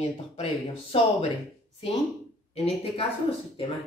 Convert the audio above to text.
Previos, sobre, ¿sí? En este caso, los sistemas.